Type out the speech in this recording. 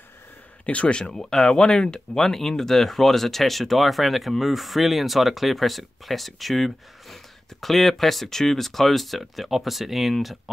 Next question. One end of the rod is attached to a diaphragm that can move freely inside a clear plastic tube. The clear plastic tube is closed at the opposite end.